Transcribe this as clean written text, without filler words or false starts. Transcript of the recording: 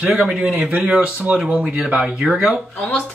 Today we're going to be doing a video similar to one we did about a year ago. Almost